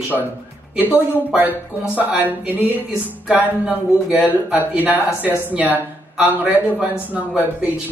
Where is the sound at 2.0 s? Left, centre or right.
Right.